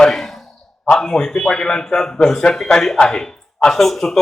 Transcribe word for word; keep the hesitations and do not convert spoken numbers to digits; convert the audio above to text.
हा मोहिते पाटीलांच्या दहशतीखाली आहे असं सुत.